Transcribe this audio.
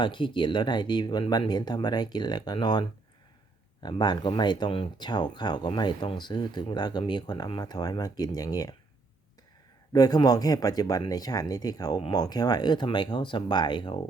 ขี้เกียจแล้วได้ดีวันๆเห็นทำอะไรกินแล้วก็นอน บ้านก็ไม่ต้องเช่าข้าวก็ไม่ต้องซื้อถึงเวลาก็มีคนเอามาถวายมากินอย่างเงี้ย โดยเขามองแค่ปัจจุบันในชาตินี้ที่เขามองแค่ว่าเออทำไมเขาสบายเขา